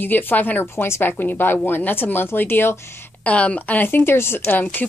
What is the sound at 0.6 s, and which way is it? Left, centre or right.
Speech, left.